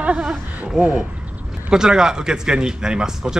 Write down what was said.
おお、こちらが受付になります。こち